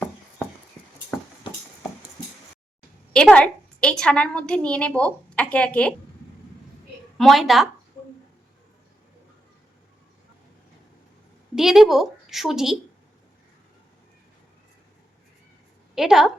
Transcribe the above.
এবার এই ছানার মধ্যে নিয়ে নেব একে একে ময়দা, দিয়ে দেব সুজি। এটা।